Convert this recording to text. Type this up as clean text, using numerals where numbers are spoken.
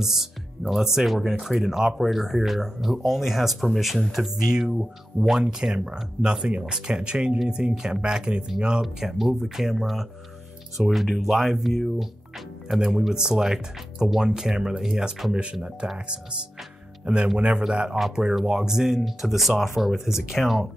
You know, let's say we're going to create an operator here who only has permission to view one camera, nothing else. Can't change anything, can't back anything up, can't move the camera. So we would do live view, and then we would select the one camera that he has permission to access. And then whenever that operator logs in to the software with his account,